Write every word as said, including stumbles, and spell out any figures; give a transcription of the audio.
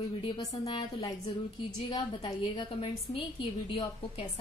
Video पसंद आया तो लाइक जरूर कीजिएगा, बताइएगा कमेंट्स में कि ये वीडियो आपको कैसा।